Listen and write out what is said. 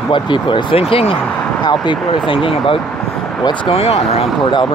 What people are thinking, how people are thinking about what's going on around Port Alberni.